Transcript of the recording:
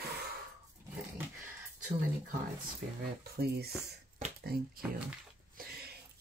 Okay. Too many cards, Spirit, please. Thank you.